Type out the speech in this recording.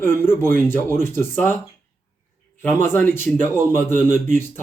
Ömrü boyunca oruç tutsa Ramazan içinde olmadığını bir